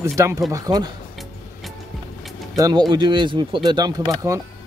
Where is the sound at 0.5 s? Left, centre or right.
Centre.